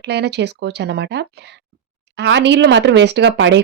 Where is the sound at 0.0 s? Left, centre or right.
Right.